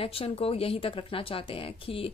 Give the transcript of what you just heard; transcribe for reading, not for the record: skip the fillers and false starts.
Connection को यहीं तक रखना चाहते हैं कि।